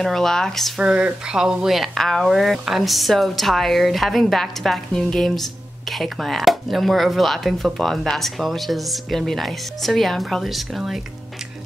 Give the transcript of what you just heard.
Gonna relax for probably an hour. I'm so tired. Having back-to-back noon games kick my ass. No more overlapping football and basketball, which is gonna be nice. So yeah, I'm probably just gonna like